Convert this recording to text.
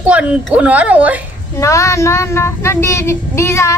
Quần của nó rồi. Nó đi ra.